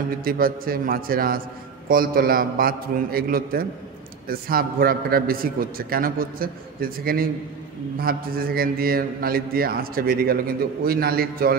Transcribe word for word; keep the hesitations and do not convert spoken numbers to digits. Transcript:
বৃদ্ধি পাচ্ছে, মাছের আঁশ, কলতলা, বাথরুম এগুলোতে সাপ ঘোরাফেরা বেশি করছে। কেন করছে? যে সেখানেই ভাবছে যে সেখান দিয়ে নালি দিয়ে আঁশটা বেরিয়ে গেল, কিন্তু ওই নালির জল।